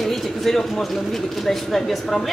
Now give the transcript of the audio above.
Видите, козырек можно двигать туда-сюда без проблем.